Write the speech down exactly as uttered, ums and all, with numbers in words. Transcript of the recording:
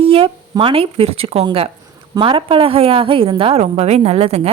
மனை விரிச்சுக்கோங்க. மரப்பலகையாக இருந்தால் ரொம்பவே நல்லதுங்க.